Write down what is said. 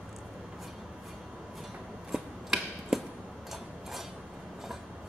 (no speech)